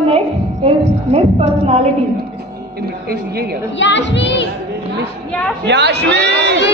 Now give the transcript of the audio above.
Next is Miss Personality. Yashvi. Yashvi.